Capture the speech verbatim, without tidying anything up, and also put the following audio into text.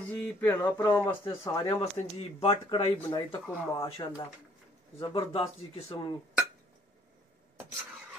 जी भैनां भरावां वास्ते सारियां वास्ते जी बट कढ़ाई बनाई तको माशाअल्लाह जबरदस्त जी किस्म नी।